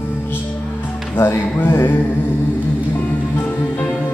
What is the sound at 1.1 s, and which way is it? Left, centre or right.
Mantra, left.